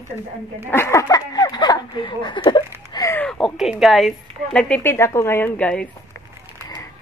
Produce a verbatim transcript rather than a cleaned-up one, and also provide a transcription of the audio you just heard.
Sandaan ka na. Okay guys. Nagtipid ako ngayon, guys.